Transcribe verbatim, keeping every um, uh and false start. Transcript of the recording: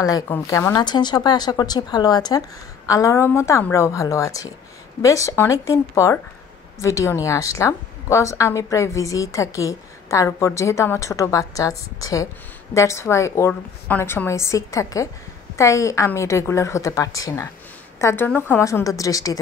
আলাইকুম, কেমন আছেন সবাই? আশা করছি ভালো আছেন। আল্লাহর রহমতে আমরাও ভালো আছি। বেশ অনেক দিন পর ভিডিও নিয়ে আসলাম, কজ আমি প্রায় বিজিই থাকি, তার উপর যেহেতু আমার ছোট বাচ্চা আছে, that's why ওর অনেক সময় সিক থাকে, তাই আমি রেগুলার হতে পারছি না, তার জন্য ক্ষমা সুন্দর দৃষ্টিতে।